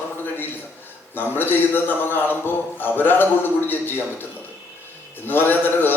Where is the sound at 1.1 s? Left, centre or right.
Left.